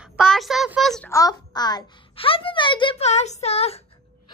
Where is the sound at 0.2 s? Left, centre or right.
Centre; by 3.8 s left.